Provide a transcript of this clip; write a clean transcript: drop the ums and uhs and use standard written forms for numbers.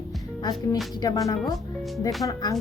আজকে মিষ্টিটা বানাবো। দেখুন।